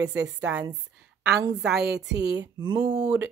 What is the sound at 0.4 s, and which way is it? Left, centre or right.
A woman's voice, centre.